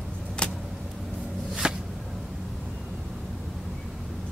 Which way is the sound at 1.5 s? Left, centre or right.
Centre.